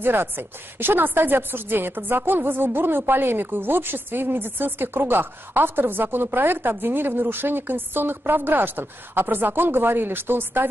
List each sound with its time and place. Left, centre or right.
0.0 s a woman's voice: right